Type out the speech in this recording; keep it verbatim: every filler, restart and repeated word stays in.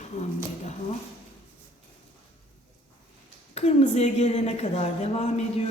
Hamle daha. Kırmızıya gelene kadar devam ediyorum.